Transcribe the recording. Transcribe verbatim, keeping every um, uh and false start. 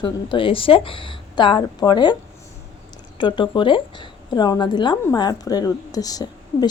পর্যন্ত এসে তারপরে টোটো করে রওনা দিলাম মায়াপুরের উদ্দেশ্যে।